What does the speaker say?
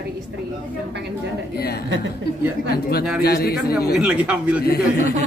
Istri yang pengen janda gitu. Iya. Ya, nyari istri kan nggak mungkin lagi hamil juga ya.